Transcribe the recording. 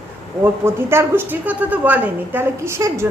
ওর পতিতার গোষ্ঠীর কথা তো বলেনি, তাহলে কিসের জন্য?